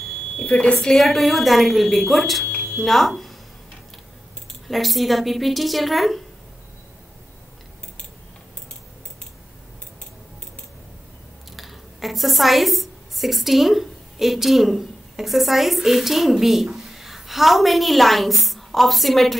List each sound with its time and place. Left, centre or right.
0.4 s a woman's voice: left
0.7 s speech: centre
4.6 s speech: centre
11.5 s a woman's voice: centre